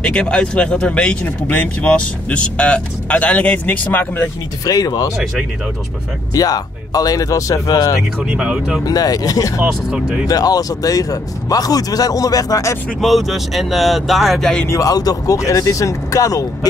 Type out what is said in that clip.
Ik heb uitgelegd dat er een beetje een probleempje was. Dus uiteindelijk heeft het niks te maken met dat je niet tevreden was. Nee, zeker niet. De auto was perfect. Ja, nee, alleen het was even... Het was denk ik gewoon niet mijn auto. Nee. Alles zat gewoon tegen. Nee, alles zat tegen. Maar goed, we zijn onderweg naar Absolute Motors. En daar heb jij je nieuwe auto gekocht. Yes. En het is een kanon.